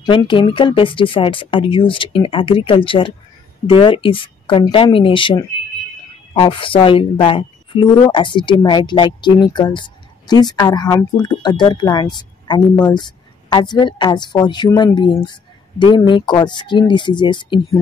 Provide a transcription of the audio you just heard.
When chemical pesticides are used in agriculture, there is contamination of soil by fluoroacetamide-like chemicals. These are harmful to other plants, animals, as well as for human beings. They may cause skin diseases in humans.